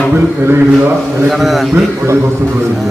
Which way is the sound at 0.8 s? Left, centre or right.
Right.